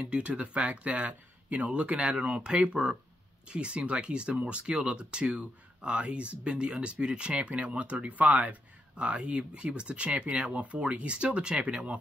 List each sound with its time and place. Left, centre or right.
0.0 s speech: right
8.9 s speech: right